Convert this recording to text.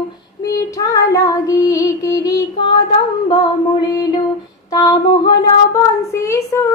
ମିଠା ଲାଗି କିରି କଦମ୍ବ ମୂଳିଲୁ, ତା ମୋହନ ବଂଶୀ।